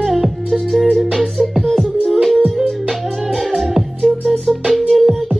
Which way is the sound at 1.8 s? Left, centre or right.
Left.